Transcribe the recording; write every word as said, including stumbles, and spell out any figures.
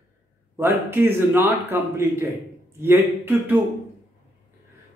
Work is not completed. Yet to.